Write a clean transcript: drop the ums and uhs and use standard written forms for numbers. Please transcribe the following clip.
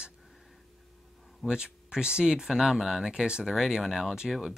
which precede phenomena. In the case of the radio analogy, it would